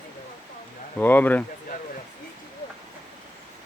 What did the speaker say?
Добре.